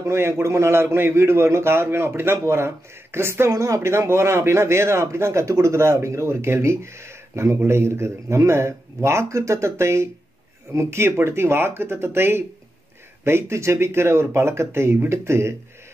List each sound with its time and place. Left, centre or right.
0.0 s a man's voice: right